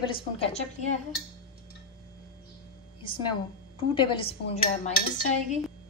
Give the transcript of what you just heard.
Table spoon ketchup लिया है, इसमें 2 टेबल स्पून जो है मायोनीज जाएगी।